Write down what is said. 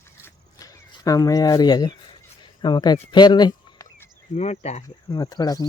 આમાં આ રહ્યા છે, આમાં કાંઈક ફેર નહીં. મોટા. આમાં થોડાક.